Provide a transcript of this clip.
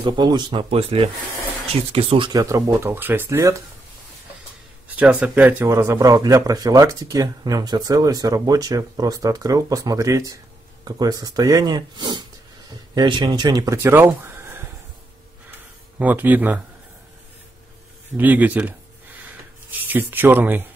Благополучно после чистки-сушки отработал 6 лет. Сейчас опять его разобрал для профилактики. В нем все целое, все рабочее. Просто открыл посмотреть, какое состояние. Я еще ничего не протирал. Вот видно, двигатель чуть-чуть черный.